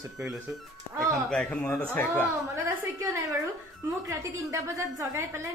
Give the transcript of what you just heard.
Shoot কৰি লৈছো। এখন কোৱা, এখন মনত আছে, কোৱা। মনত আছে, কিয় নাই বাৰু। মোক ৰাতি 3টা বজাত জগাই পেলাই।